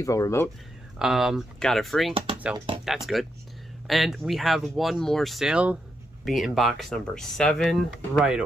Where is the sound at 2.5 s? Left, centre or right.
Right.